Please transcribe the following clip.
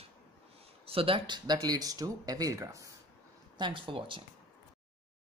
So that leads to a wheel graph. Thanks for watching.